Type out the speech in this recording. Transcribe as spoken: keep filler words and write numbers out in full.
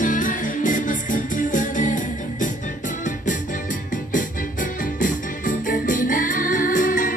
It must come to an end. Look at me now.